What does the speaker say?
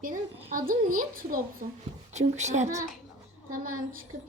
Benim adım niye Trabzon? Çünkü şey yaptım. Aha, tamam, çıkıp.